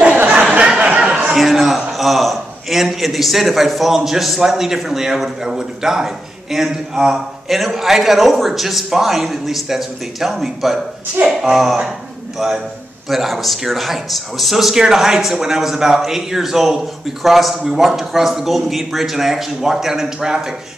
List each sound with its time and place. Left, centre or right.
0.7 s chatter: right
1.3 s a man's voice: centre
11.2 s speech: right
11.5 s a man's voice: centre